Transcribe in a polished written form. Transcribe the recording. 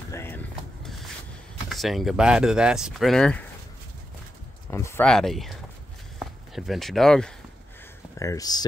Van. Saying goodbye to that Sprinter on Friday. Adventure Dog. There's.